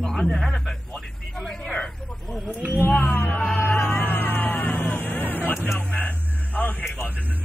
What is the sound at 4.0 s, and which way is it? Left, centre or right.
Music, left.